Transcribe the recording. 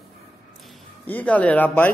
E galera, a bike